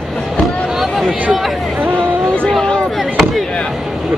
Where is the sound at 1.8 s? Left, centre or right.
Right.